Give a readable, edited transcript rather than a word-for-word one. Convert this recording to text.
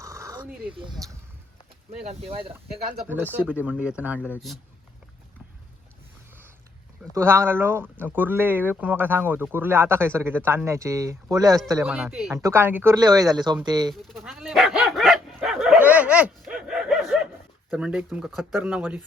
लस्सी पिते म्हणजे येताना आणलेली होती. तो सांगलेलो कुर्ले माका सांगतो कुर्ले आता खंयसर कितें चांदण्याचे पोले असतले म्हणा आणि तुका आणखी कुर्ले होय झाले सोमते. ए, ए! तर म्हणजे एक तुमका खतरनाक वाली.